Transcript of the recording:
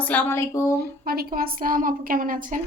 আসসালামু আলাইকুম। ওয়ালাইকুম আসসালাম আপু, কেমন আছেন?